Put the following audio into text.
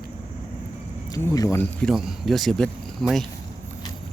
โอ้ หลอนพี่น้อง เดี๋ยวเสียบเบ็ดใหม่